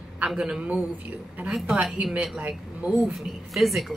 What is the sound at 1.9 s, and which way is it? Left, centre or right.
A woman's voice, right.